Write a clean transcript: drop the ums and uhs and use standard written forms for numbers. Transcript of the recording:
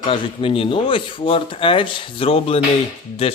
Кажуть мені, ну ось Ford Edge зроблений.